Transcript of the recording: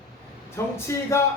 정치가.